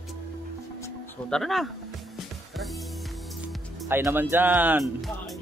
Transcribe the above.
So tara na. Hi naman dyan.